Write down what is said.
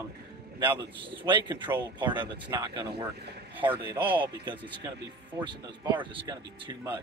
Now the sway control part of it's not going to work hardly at all because it's going to be forcing those bars. It's going to be too much.